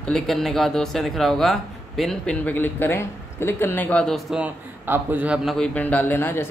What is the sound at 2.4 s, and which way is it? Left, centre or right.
Speech, left.